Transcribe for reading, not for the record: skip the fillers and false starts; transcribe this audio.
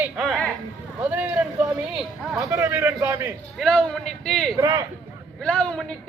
மதுரை வீரன் சுவாமி. மதுரை வீரன் சாமி விழாவை முன்னிட்டு.